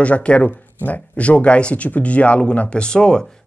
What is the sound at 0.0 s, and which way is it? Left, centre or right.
Speech, left.